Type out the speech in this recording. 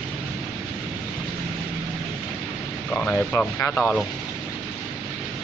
Con này form khá to luôn.